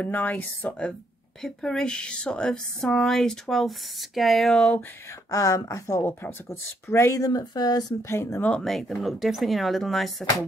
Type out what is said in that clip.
Nice sort of Pippa-ish sort of size, 12th scale. I thought, well, perhaps I could spray them at first and paint them up, make them look different, you know, a little nice set of